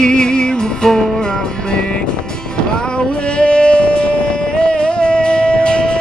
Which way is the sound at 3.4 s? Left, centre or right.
Left.